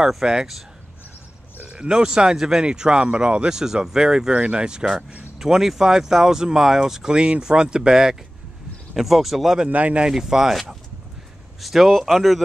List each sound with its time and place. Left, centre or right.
0.0 s speech: centre
1.7 s speech: centre
9.7 s speech: right
10.0 s speech: centre
11.6 s speech: centre